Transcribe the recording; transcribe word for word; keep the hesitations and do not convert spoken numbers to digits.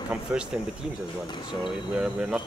Come first in the teams as well. So we're, we're not.